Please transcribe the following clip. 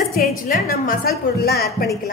ஸ்டேஜில் நம்ம மசால் பொருள்லாம் ஆட் பண்ணிக்கலாம்.